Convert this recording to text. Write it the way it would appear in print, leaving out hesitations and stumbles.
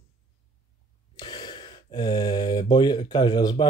Kazia z.